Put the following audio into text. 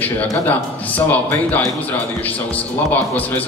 Gadā savā veidā ir uzrādījuši savus labākos rezultātus.